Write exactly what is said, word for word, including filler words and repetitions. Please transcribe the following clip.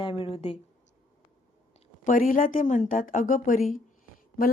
मिळू दे. परीला ते म्हणतात, अगं परी, मला.